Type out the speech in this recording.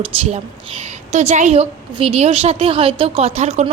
করছিলাম। তো যাই হোক, ভিডিওর সাথে হয়তো কথার কোনো